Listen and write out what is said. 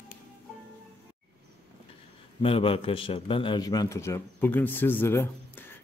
Merhaba arkadaşlar, ben Ercüment Hoca. Bugün sizlere